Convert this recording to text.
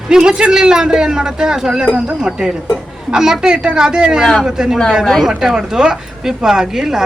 ನೀವು ಮುಚ್ಚಿರ್ಲಿಲ್ಲ ಅಂದ್ರೆ ಏನ್ ಮಾಡುತ್ತೆ? ಆ ಸೊಳ್ಳೆ ಬಂದು ಮೊಟ್ಟೆ ಇಡುತ್ತೆ. ಆ ಮೊಟ್ಟೆ ಇಟ್ಟಾಗ ಅದೇ ಏನಾಗುತ್ತೆ ನಿಮಗೆ? ಅದು ಮೊಟ್ಟೆ ಹೊಡೆದು ಪಿಪ್ಪ ಆಗಿ.